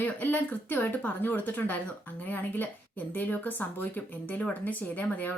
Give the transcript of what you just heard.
എല്ലാം കൃത്യമായിട്ട് പറഞ്ഞു കൊടുത്തിട്ടുണ്ടായിരുന്നു. അങ്ങനെയാണെങ്കിൽ എന്തേലുമൊക്കെ സംഭവിക്കും, എന്തേലും ഉടനെ ചെയ്തേ മതിയാവുള്ളൂ.